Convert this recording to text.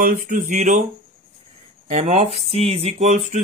To 0, M of C is equals to